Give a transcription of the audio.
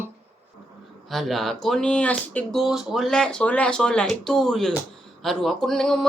Alah, kau ni asyik tegur solat, solat, solat. Itu je. Aduh, aku nak dengan.